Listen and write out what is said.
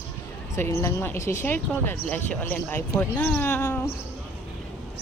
So, yun lang mga isi-share ko. God bless you all and bye for now.